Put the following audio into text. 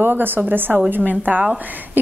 Yoga, sobre a saúde mental. E